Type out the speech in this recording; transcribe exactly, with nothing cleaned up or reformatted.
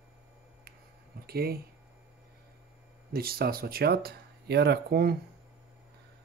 Ok. Deci s-a asociat, iar acum.